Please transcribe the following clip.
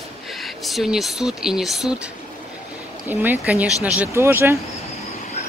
Все несут и несут. И мы, конечно же, тоже.